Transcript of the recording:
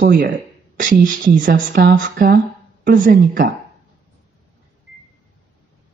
Poje. Příští zastávka Plzeňka.